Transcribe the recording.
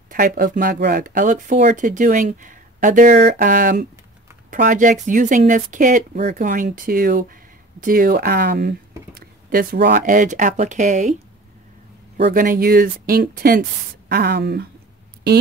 Type of mug rug. I look forward to doing other projects using this kit. We're going to do this raw edge applique. We're going to use Inktense.